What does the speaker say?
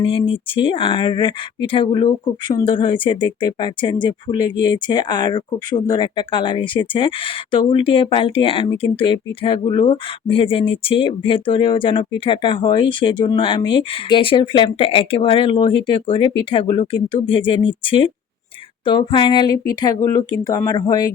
বানিয়ে নিচ্ছি। আর পিঠাগুলো খুব সুন্দর হয়েছে, দেখতে পাচ্ছেন যে ফুলে গিয়েছে আর খুব সুন্দর একটা কালার এসেছে। তো উল্টিয়ে পাল্টিয়ে আমি কিন্তু এই পিঠাগুলো ভেজে নিচ্ছি। ভেতরেও যেন পিঠাটা হয় সেজন্য আমি গ্যাসের ফ্লেমটা একেবারে লো হিটে করে পিঠাগুলো কিন্তু ভেজে নিচ্ছি। তো ফাইনালি পিঠাগুলো কিন্তু আমার হয়ে।